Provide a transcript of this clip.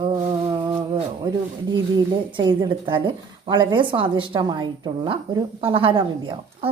ഒരു രീതിയിൽ ചെയ്തെടുത്താൽ വളരെ സ്വാദിഷ്ടമായിട്ടുള്ള ഒരു പലഹാരം റെഡിയാവും.